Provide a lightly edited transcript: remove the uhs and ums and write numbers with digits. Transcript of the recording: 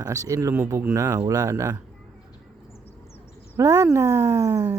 As in lumubog na, wala na. Wala na.